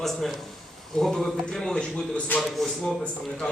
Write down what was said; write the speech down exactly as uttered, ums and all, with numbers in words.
Власне, кого би ви підтримали, чи будете висувати когось свого представника?